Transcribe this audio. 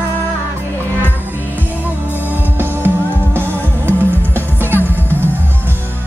Hatimu.